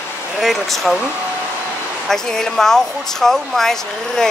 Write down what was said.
Redelijk schoon. Hij is niet helemaal goed schoon, maar hij is redelijk.